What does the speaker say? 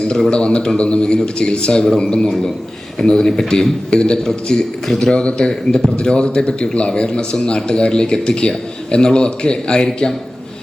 Centre ഇവിടെ വന്നിട്ടുണ്ടെന്നും ഇങ്ങനെ ഒരു ചികിത്സ ഇവിടെ ഉണ്ടെന്നുള്ളൂ എന്നതിനെ പറ്റിയും ഇതിൻ്റെ ഹൃദ്രോഗത്തിന്റെ പ്രതിരോധത്തെ പറ്റിയിട്ടുള്ള അവയർനെസ്സും നാട്ടുകാരിലേക്ക് എത്തിക്കുക എന്നുള്ളതൊക്കെ ആയിരിക്കാം.